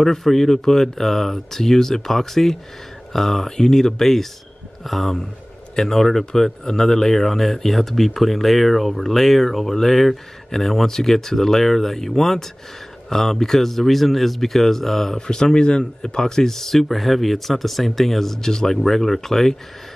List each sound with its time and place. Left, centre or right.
0.0 s speech: centre
15.1 s speech: centre